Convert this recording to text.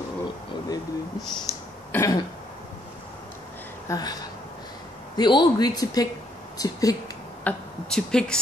They all agreed to pick.